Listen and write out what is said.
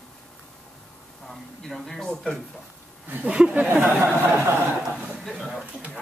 You know, there's About 35.